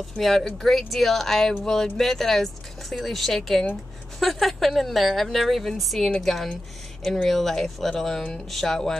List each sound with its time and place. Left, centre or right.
0.2 s a woman's voice: centre